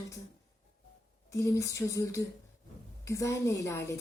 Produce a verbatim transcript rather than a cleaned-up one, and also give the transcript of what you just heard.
Dilimiz çözüldü. Güvenle ilerledik.